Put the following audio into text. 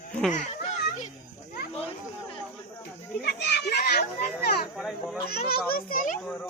ঠিক আছে।